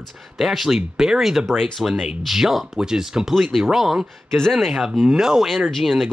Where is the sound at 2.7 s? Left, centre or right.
Centre.